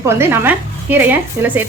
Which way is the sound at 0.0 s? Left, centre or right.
Centre.